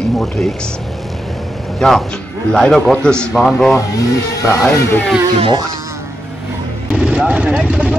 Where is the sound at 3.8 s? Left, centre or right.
Left.